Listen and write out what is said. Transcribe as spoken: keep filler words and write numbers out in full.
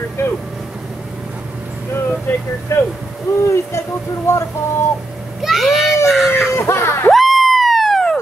Go. Go, Taker, go. Ooh, he's gotta go through the waterfall. Woo!